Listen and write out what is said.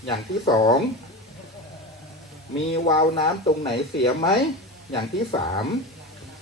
อย่างที่สอง มีวาล์วน้ำตรงไหนเสียไหม อย่างที่สาม